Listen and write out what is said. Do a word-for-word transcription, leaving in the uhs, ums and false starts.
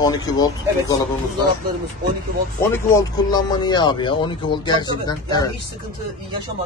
on iki volt Evet, buzdolabımız var. Buzdolaplarımız on iki volt. on iki volt kullanman iyi abi ya. on iki volt gerçekten. Tabii, tabii. Yani Evet. hiç sıkıntı yaşamadan.